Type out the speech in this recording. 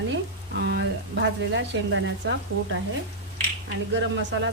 आणि भाजलेला शेंगदाण्याचा कूट आहे आणि गरम मसाला.